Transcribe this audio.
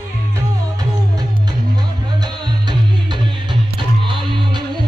જો તું મઢડાથી.